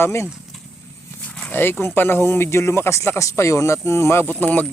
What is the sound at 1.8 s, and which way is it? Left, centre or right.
Speech, left.